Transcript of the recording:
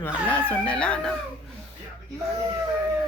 ว่าล่าสุดได้แล้วเนาะ